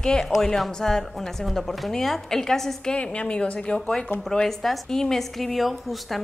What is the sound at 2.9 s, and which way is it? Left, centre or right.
Speech, left.